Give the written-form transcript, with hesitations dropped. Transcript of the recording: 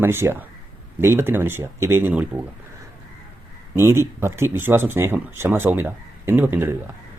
മനുഷ്യ, ദൈവത്തിന്റെ മനുഷ്യ, ഇവയിൽ നിന്ന് ഓടിപ്പോവുക. നീതി, ഭക്തി, വിശ്വാസം, സ്നേഹം, ക്ഷമ, സൗമ്യത എന്നിവ പിന്തുടരുക.